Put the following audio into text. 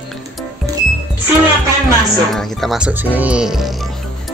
Silakan masuk. Nah, kita masuk sini.